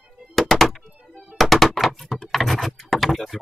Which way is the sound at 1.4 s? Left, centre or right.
Centre.